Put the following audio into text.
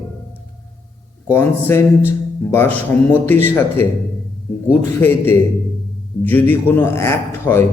Consent বা সম্মতির সাথে good ফেইথে যদি কোনো অ্যাক্ট হয়।